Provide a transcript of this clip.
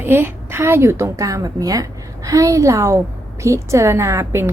เอ๊ะ ถ้าอยู่ตรงกลางแบบนี้ให้เราพิจารณาเป็น